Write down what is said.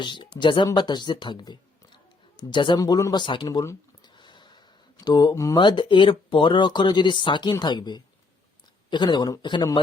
জাজাম বা তাসদিদ থাকবে, জাজাম বলুন বা সাকিন বলুন, তো মদ এর পরের অক্ষরে যদি সাকিন থাকবে, এখানে দেখুন, এখানে।